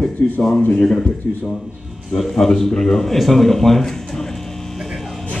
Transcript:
Pick two songs, and you're going to pick two songs. Is that how this is going to go? It sounds like a plan.